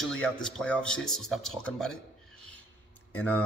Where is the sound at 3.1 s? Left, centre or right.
Centre.